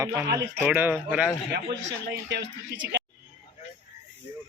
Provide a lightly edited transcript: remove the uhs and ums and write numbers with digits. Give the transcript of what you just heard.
आपण थोडं या पोझिशनला येईल त्यावेळेस तू तिची.